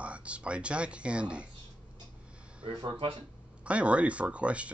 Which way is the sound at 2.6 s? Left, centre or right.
Right.